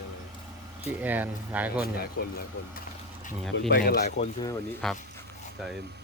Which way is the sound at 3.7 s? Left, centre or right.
Left.